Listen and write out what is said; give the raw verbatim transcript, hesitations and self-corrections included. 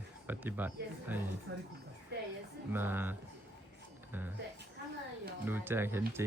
ปฏิบัติให้ มา อ่า รู้แจ้งเห็นจริง。